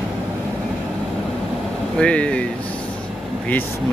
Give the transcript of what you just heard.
Wis, bis.